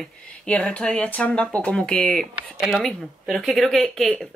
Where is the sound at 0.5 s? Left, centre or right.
Left.